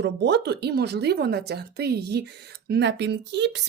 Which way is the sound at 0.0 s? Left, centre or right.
Right.